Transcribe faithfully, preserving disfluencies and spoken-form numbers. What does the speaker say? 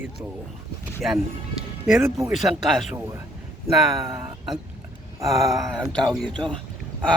Ito, yan. Meron pong isang kaso na ang, ah, ang tawag dito,